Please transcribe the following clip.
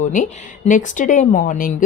Next day morning.